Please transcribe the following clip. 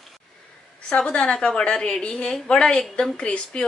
साबूदाना का वड़ा रेडी है। वड़ा एकदम क्रिस्पी।